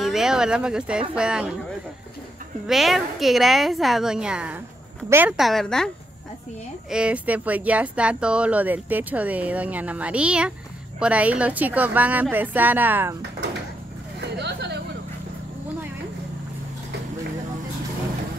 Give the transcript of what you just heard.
Video, ¿verdad? Para que ustedes puedan ver que gracias a doña Berta, ¿verdad? Así es. Pues ya está todo lo del techo de doña Ana María. Por ahí los chicos van a empezar a... ¿De dos o de uno? Uno, ¿eh?